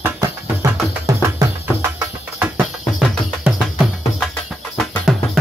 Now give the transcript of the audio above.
(no speech)